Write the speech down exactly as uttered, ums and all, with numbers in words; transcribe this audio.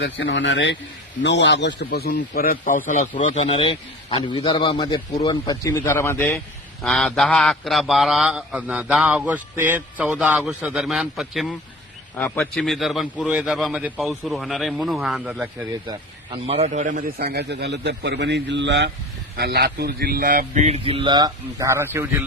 दर्शन होणार आहे. नऊ ऑगस्ट पासून परत पावसाला सुरुवात होणार आहे आणि विदर्भामध्ये पूर्व आणि पश्चिम विदर्भामध्ये अं, दहा, अकरा, बारा, अं, दहा ऑगस्ट ते चौदा ऑगस्ट दरम्यान पश्चिम अं, पश्चिम विदर्भ आणि पूर्व विदर्भामध्ये पाऊस सुरू होणार आहे, म्हणून हा अंदाज लक्षात घ्यायचा. आणि मराठवाड्यामध्ये सांगायचं झालं तर परभणी जिल्हा, अं, लातूर जिल्हा, बीड जिल्हा, धाराशिव जिल्हा.